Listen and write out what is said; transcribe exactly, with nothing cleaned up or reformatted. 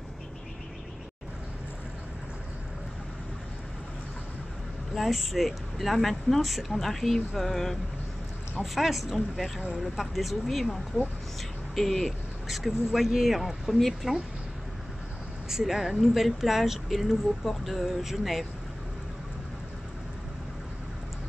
Là, c'est, là maintenant, on arrive euh, en face, donc vers euh, le parc des Eaux Vives, en gros. Et ce que vous voyez en premier plan, c'est la nouvelle plage et le nouveau port de Genève.